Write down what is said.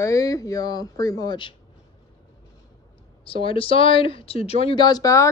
Yeah, pretty much. So I decide to join you guys back.